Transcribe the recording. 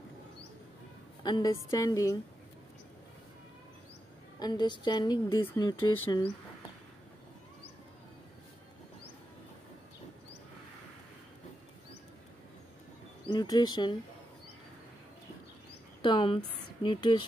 Understanding this nutrition terms.